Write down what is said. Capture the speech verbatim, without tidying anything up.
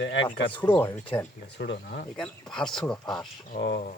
এক গাছ ছোট হয়, বুঝছেন? ছোট না? এখানে ফাঁস ছোট ফাঁস। ও।